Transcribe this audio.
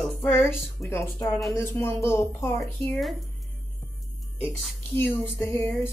So first, we're gonna start on this one little part here. Excuse the hairs.